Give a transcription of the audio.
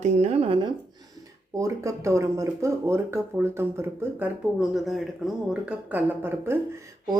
பார்த்திங்கன்னா நான் 1 கப் துவரம்பருப்பு, 1 கப் உளுத்தம் பருப்பு, கருப்பு உளுந்து தான் எடுக்கணும், 1 கப் கடலப்பருப்பு,